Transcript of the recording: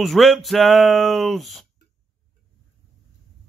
Reptiles.